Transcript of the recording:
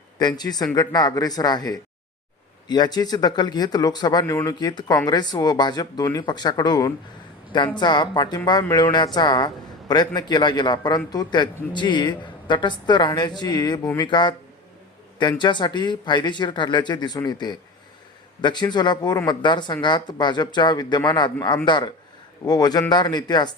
त्यांची संघटना अग्रेसर आहे. याचीच दखल घेत लोकसभा निवडणुकीत काँग्रेस व भाजप दोन्ही पक्षाकडून त्यांचा पाठिंबा मिळवण्याचा प्रयत्न केला गेला, परंतु त्यांची तटस्थ राहण्याची भूमिका त्यांच्यासाठी फायदेशीर ठरल्याचे दिसून येते. दक्षिण सोलापूर मतदारसंघात भाजपच्या विद्यमान आमदार व वजनदार नेते.